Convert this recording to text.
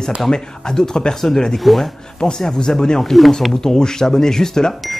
Ça permet à d'autres personnes de la découvrir. Pensez à vous abonner en cliquant sur le bouton rouge s'abonner juste là.